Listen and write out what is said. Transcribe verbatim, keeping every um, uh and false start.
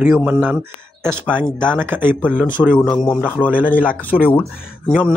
Réew mën naan Espagne daanaka ay pël lan sorewul nag moom, ndax loolee la ñuy làkk sorewul ñoom.